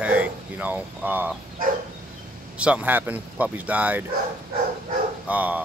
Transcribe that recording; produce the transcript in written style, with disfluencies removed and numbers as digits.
Hey, you know, something happened, puppies died.